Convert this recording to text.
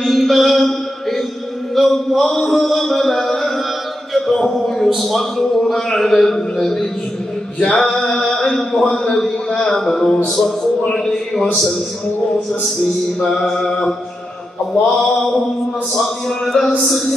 إن الله وملائكته يصلون على النبي يا أيها الذين آمنوا صلوا عليه وسلموا تسليما. اللهم صل على.